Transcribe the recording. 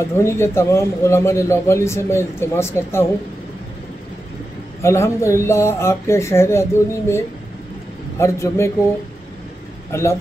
अधोनी के तमाम ग़ुलामान लौबाली से मैं इल्तिमास करता हूँ। अल्हम्दुलिल्लाह आपके शहर अधोनी में हर जुम्मे को अल्लाह।